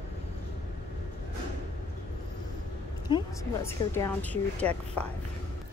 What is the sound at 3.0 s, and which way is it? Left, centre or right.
A woman's voice, centre.